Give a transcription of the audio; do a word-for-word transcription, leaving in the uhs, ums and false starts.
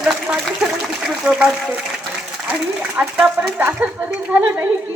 माझे सगळं नेतृत्व मानते आणि आतापर्यंत असं कधी झालं नाही की.